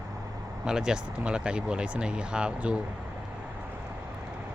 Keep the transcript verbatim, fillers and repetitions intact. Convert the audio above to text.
मला जास्त तुम्हाला काही बोलायचं नाही. हा जो.